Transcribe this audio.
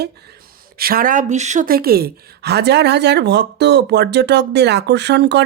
সারা বিশ্ব থেকে হাজার হাজার ভক্ত ও পর্যটকদের আকর্ষণ করে।